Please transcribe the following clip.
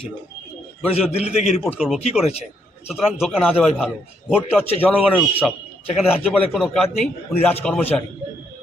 বলেছিল দিল্লিতে গিয়ে রিপোর্ট করবো, কি করেছে? সুতরাং ধোকা না দেওয়াই ভালো। ভোটটা হচ্ছে জনগণের উৎসব, সেখানে রাজ্যপালের কোনো কাজ নেই, উনি রাজকর্মচারী।